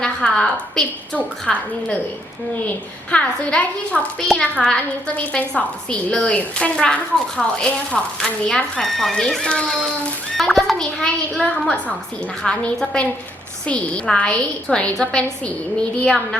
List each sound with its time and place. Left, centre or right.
0.0 s a woman's voice: centre
2.6 s a child's voice: centre
11.4 s speech: centre